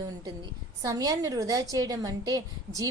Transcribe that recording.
ఉంటుంది. సమయాన్ని వృధా చేయడం అంటే.